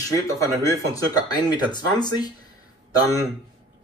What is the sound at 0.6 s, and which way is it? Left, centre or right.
Speech, centre.